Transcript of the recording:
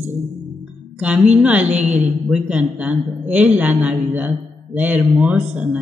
Camino alegre, voy cantando, es la Navidad, la hermosa Navidad.